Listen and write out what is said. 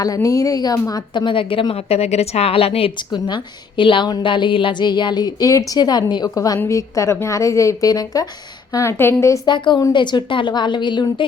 నేను ఇక మా అత్తమ్మ దగ్గర, మా అక్క దగ్గర చాలా నేర్చుకున్నా. ఇలా ఉండాలి, ఇలా చేయాలి. ఏడ్చేదాన్ని ఒక 1 వీక్ తర్వాత మ్యారేజ్ అయిపోయాక 10 డేస్ దాకా ఉండే చుట్టాలు వాళ్ళు వీళ్ళు ఉంటే.